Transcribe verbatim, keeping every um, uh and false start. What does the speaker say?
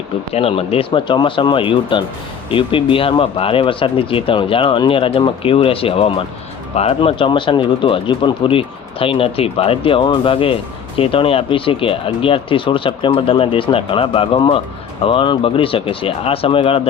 YouTube ચેનલમાં. દેશમાં ચોમાસામાં U turn, UP બિહારમાં ભારે વરસાદની ચેતવણી, જાણો અન્ય રાજ્યોમાં કેવું રહેશે હવામાન. ભારતમાં ચોમાસાની ઋતુ હજુ પણ પૂરી થઈ નથી. ભારતીય હવામાન વિભાગે ચેતવણી આપી છે કે અગિયારથી સોળ સપ્ટેમ્બર દરમિયાન દેશના ઘણા ભાગોમાં હવામાન બગડી શકે છે. આ સમયગાળા.